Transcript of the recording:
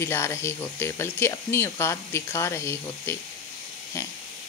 दिला रहे होते, बल्कि अपनी औकात दिखा रहे होते हैं।